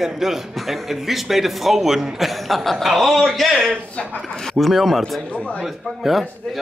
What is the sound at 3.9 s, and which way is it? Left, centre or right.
Speech, centre.